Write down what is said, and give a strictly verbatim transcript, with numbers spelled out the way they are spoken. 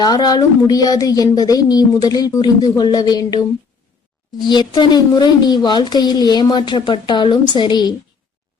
யாராலும் முடியாது என்பதை நீ முதலில் புரிந்து கொள்ள வேண்டும். எத்தனை முறை நீ வாழ்க்கையில் ஏமாற்றப்பட்டாலும் சரி.